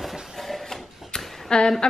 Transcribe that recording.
I